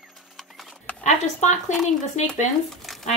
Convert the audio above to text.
After spot cleaning the snake bins, I